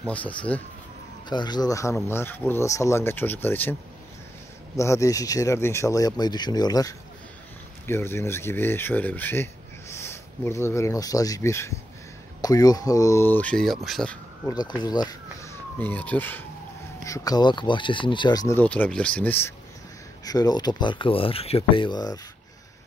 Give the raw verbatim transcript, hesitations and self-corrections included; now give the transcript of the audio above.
Masası. Karşıda da hanımlar. Burada da sallangaç çocuklar için. Daha değişik şeyler de inşallah yapmayı düşünüyorlar. Gördüğünüz gibi şöyle bir şey. Burada da böyle nostaljik bir kuyu şey yapmışlar. Burada kuzular minyatür. Şu kavak bahçesinin içerisinde de oturabilirsiniz. Şöyle otoparkı var, köpeği var.